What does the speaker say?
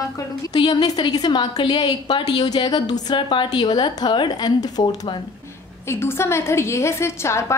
Mark कर लूंगी। तो ये हमने इस तरीके से मार्क कर लिया। एक पार्ट ये हो जाएगा, दूसरा पार्ट ये वाला, third and fourth one. एक दूसरा मेथड ये है, सिर्फ 4 पार्ट।